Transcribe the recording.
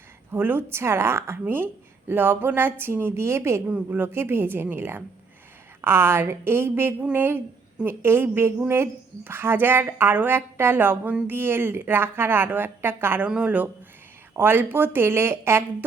হলুদ ছাড়া আমি লবণ আর চিনি দিয়ে বেগুনগুলোকে ভেজে নিলাম। আর এই বেগুনের ভাজার আরও একটা লবণ দিয়ে রাখার আরও একটা কারণ হলো, অল্প তেলে একদম।